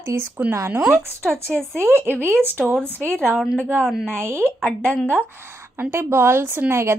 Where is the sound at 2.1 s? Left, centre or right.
Left.